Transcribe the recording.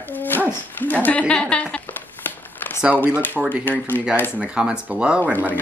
Nice. You got it. You got it. So we look forward to hearing from you guys in the comments below and letting